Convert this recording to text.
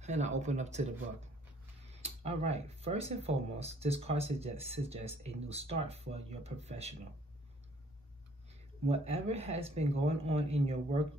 And I open up to the book. All right, first and foremost, this card suggests a new start for your professional. Whatever has been going on in your work